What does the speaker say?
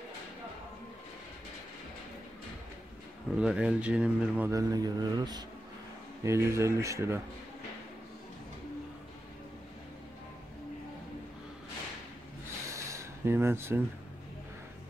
Burada LG'nin bir modelini görüyoruz. 753 lira. Siemens'in.